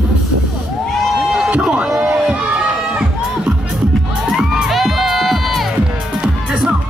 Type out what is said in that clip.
Come on. Let's go.